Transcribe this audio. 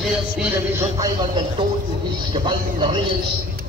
Wir wieder wie schon einmal den Toten dieses gewaltigen Ringens.